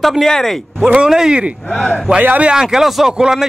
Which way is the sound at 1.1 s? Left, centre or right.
Centre.